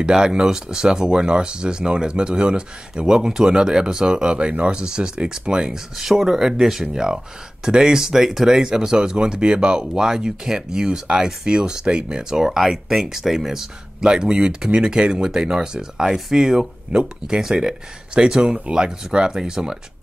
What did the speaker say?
Diagnosed self-aware narcissist known as mental illness, and welcome to another episode of A Narcissist Explains. Shorter edition, y'all. Today's episode is going to be about why you can't use I feel statements or I think statements, like when you're communicating with a narcissist. I feel, nope, you can't say that. Stay tuned, like and subscribe. Thank you so much.